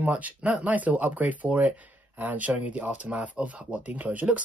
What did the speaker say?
Much nice little upgrade for it, and showing you the aftermath of what the enclosure looks.